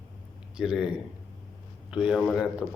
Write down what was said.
কিরে, তুই আমার এত।